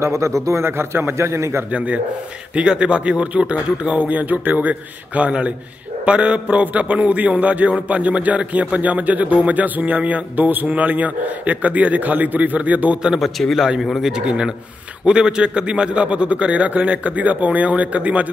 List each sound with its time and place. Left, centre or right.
0.0 s speech: right
0.7 s a man's voice: right
1.7 s a man's voice: right
4.1 s a man's voice: right
6.4 s a man's voice: right
13.2 s a man's voice: centre
13.6 s a man's voice: centre; by 18.2 s right